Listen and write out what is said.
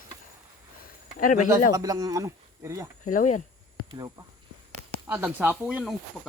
Doon tayo Ano ba, hilaw? sa kabilang ano, area. Hilaw yan. Hilaw pa. Ah, dagsa po yan oh.